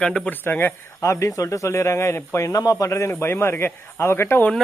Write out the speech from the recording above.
கண்டுபிடிச்சிட்டாங்க அப்படின்னு சொல்லிட்டு சொல்லிடுறாங்க. இப்போ என்னம்மா பண்றது, எனக்கு பயமா இருக்கு. அவகிட்ட ஒன்றும்.